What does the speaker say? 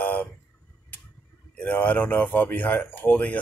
You know, I don't know if I'll be holding a